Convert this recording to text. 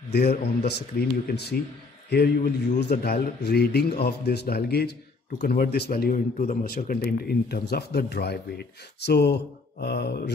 There on the screen you can see. Here you will use the dial reading of this dial gauge to convert this value into the moisture content in terms of the dry weight. So